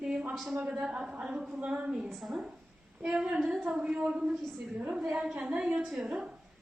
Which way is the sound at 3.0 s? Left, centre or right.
Right.